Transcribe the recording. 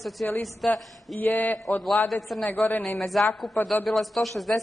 Socijalista je od vlade Crne Gore na ime zakupa dobila 160